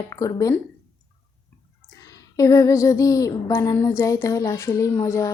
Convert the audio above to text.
করবেন। এভাবে যদি বানানো যায় তাহলে আসলেই মজা।